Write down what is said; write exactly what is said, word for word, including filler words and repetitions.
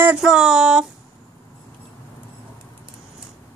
Fall.